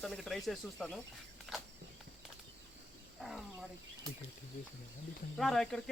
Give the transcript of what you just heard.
Try చేసి చూస్తాను. రారా ఇక్కడికి.